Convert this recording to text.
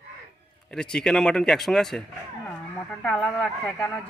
এটা চিকেন আর মাটন কি একসঙ্গে আছে? না, মটনটা আলাদা রাখতে হয়, কেন?